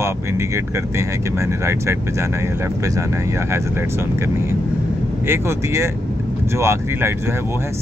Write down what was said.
आप इंडिकेट करते हैं कि मैंने राइट साइड पे जाना है या लेफ़्ट पे जाना है या hazard lights on करनी है। एक होती है जो आखिरी लाइट जो है वो है।